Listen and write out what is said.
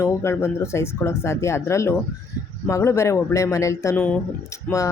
ನೋವುಗಳು ಬಂದರೂ ಸಹಿಸ್ಕೊಳ್ಳೋಕೆ ಸಾಧ್ಯ. ಅದರಲ್ಲೂ ಮಗಳು ಬೇರೆ ಒಬ್ಬಳೇ ಮನೇಲಿ, ತನು.